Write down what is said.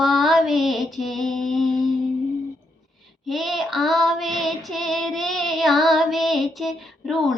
આવે છે. હે આવે છે રે આવે છે. ઋણ.